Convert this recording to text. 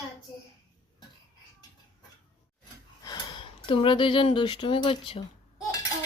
তোমরা দুজন দুষ্টুমি করছো?